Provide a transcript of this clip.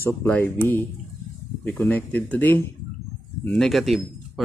Supply V, we connected to the negative.